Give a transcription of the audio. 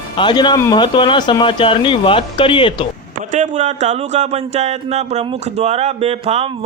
આજના મહત્વના સમાચારની વાત કરીએ તો ફતેપુરા તાલુકા પંચાયતના પ્રમુખ દ્વારા બેફામ.